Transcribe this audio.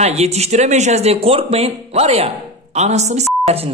Ha, yetiştiremeyeceğiz diye korkmayın. Var ya, anasını s**ersiniz.